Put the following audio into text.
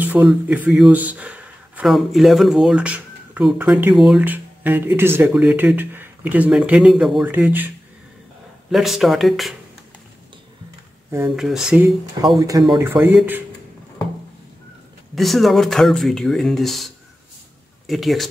Useful if we use from 11 volt to 20 volt, and it is regulated, it is maintaining the voltage. Let's start it and see how we can modify it. This is our third video in this ATX.